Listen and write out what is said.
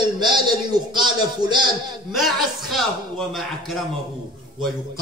المال ليقال فلان ما أسخاه وما أكرمه، ويقال.